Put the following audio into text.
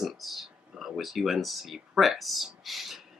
Was UNC Press.